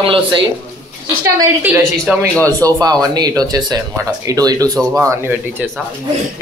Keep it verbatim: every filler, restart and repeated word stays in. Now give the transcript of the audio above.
వస్తాయి. System editing. ఇలా system, ఇక సోఫా అవన్నీ ఇటు వచ్చేస్తాయి అనమాట. ఇటు ఇటు సోఫా అన్ని పెట్టించేస్తా.